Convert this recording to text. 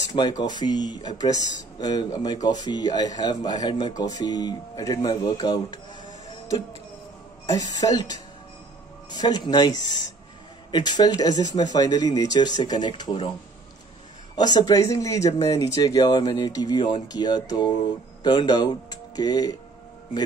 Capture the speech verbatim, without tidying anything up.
My coffee, I press uh, my coffee, I have I had my coffee, I did my workout. तो I felt felt nice. It felt as if मैं finally nature से connect हो रहा हूँ। और surprisingly जब मैं नीचे गया और मैंने टीवी ऑन किया तो टर्न आउट के।